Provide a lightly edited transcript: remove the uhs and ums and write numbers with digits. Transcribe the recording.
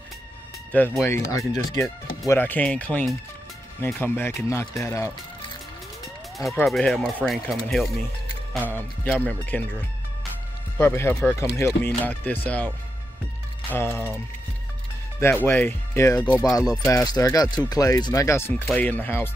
That way I can just get what I can clean and then come back and knock that out. I'll probably have my friend come and help me. Y'all remember Kendra. Probably have her come help me knock this out. That way it'll go by a little faster. I got two clays and I got some clay in the house.